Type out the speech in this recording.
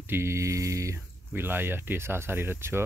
Di wilayah Desa Sarirejo,